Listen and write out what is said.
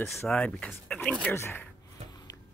This side because I think there's